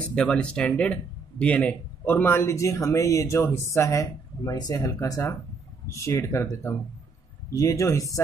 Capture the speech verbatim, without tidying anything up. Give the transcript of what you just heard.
Double stranded D N A. और मान लीजिए हमें ये जो हिस्सा है, मैं इसे हल्का सा शेड कर देता हूँ, ये जो हिस्सा।